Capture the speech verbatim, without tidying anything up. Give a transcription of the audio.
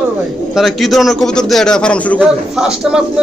তারা কি ধরনের কবুতর দিয়ে এটা ফার্ম শুরু করবে? ফার্স্ট টাইম আপনার।